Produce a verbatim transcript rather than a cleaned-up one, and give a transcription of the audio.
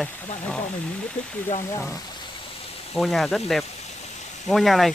Các bạn hãy cho mình những nút thích video nhé. Ngôi nhà rất đẹp. Ngôi nhà này.